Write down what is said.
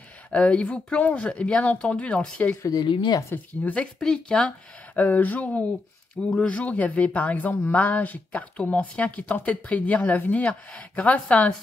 Il vous plonge, bien entendu, dans le siècle des Lumières, c'est ce qui nous explique. Hein, jour où le jour, il y avait par exemple mages et cartomanciens qui tentaient de prédire l'avenir grâce à un